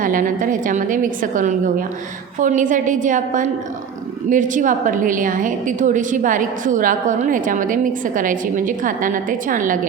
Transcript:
झाल्यानंतर ह्याच्यामध्ये मिक्स करून घेऊया. फोडणीसाठी जी आपण मिरची वापरलेली आहे ती थोडीशी बारीक चुरा करून ह्याच्यामध्ये मिक्स करायची, म्हणजे खाताना ते छान लागेल.